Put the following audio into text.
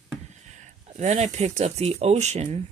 Then I picked up The Ocean.